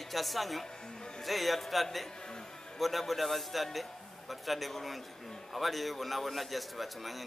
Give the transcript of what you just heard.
Kyassanyu nze yatutadde, bodaboda bazitadde, batutadde bulungi. Abali eyo bonna bonna just bakimanye.